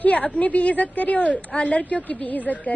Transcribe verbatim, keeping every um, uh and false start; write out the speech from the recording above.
अपनी भी इज्जत करिए और लड़कियों की भी इज्जत करिए।